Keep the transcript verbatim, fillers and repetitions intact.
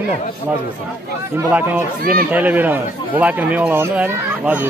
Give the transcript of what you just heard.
Iloji bo'lsa. Men bulakini olib sizga men tayyorlab beraman. Bulakini men olaman, mayli, iloji.